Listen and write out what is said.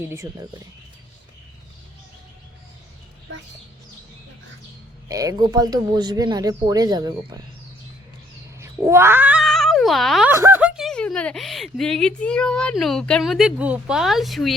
দিদি সুন্দর করে। গোপাল তো বসবে না রে, পড়ে যাবে গোপাল। ওয়াও ওয়াও, কি সুন্দর! দেখেছি বাবা, নৌকার মধ্যে গোপাল শুয়ে।